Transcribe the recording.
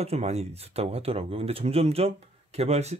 좀 많이 있었다고 하더라고요. 근데 점점점 개발